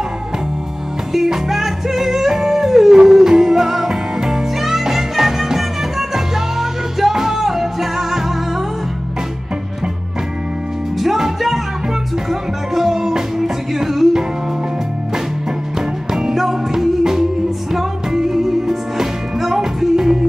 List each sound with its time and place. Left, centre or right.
1.1 s music: centre
11.0 s music: centre
16.1 s music: centre